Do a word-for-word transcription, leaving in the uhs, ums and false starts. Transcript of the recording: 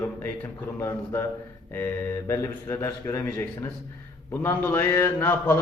Eğitim kurumlarınızda e, belli bir süre ders göremeyeceksiniz. Bundan dolayı ne yapalım?